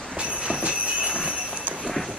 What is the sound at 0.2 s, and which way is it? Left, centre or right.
Train, right.